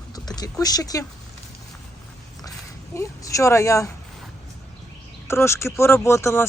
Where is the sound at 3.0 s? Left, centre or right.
Centre.